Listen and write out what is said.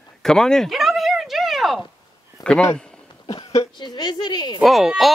Come on in. Get over here in jail. Come on. She's visiting. Oh.